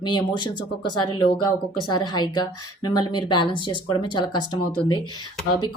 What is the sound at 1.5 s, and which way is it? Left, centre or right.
A woman's voice, centre.